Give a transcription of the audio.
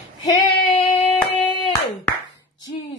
Hey! Jesus.